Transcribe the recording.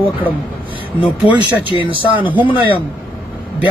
وکړم، نو پوه شه چې انسان هم نه یم.